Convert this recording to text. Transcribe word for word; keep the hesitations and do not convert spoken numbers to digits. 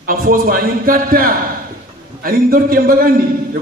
A foso ani katta ani ndorke bagandi.